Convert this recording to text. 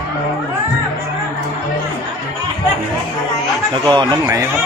แล้วก็น้องไหมครับ